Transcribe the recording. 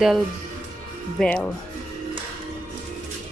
Bell.